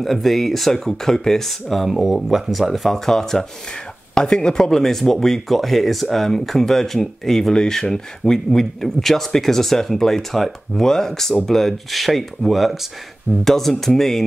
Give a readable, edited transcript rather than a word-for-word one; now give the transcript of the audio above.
The so-called kopis, or weapons like the falcata. I think the problem is what we've got here is convergent evolution. We just because a certain blade type works or blade shape works doesn't mean